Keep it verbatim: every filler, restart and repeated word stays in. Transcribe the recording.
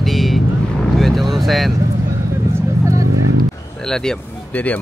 Đi thuyền trong sông Sen. Đây là điểm địa điểm.